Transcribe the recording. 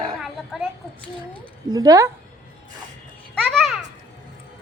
ভালো করে কুচিয়ে নি। দুটো। বাবা।